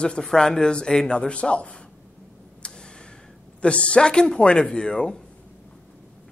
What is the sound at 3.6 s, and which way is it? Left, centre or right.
A man's voice, left.